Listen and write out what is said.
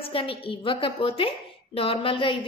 కానీ ఇవ్వకపోతే నార్మల్గా ఇది.